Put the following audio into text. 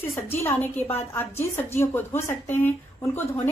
सब्जी लाने के बाद आप जिन सब्जियों को धो सकते हैं उनको धोने।